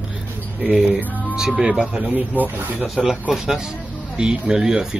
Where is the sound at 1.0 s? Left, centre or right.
Left.